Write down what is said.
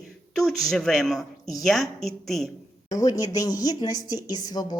Тут живемо я і ти. Сьогодні День гідності і свободи.